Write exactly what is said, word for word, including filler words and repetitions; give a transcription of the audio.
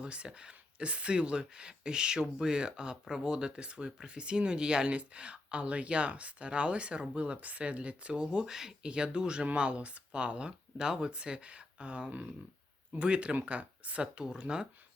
Сили, щоб проводити свою професійну діяльність, але я старалася, робила все для цього, і я дуже мало спала. Да, оце ем, витримка Сатурна.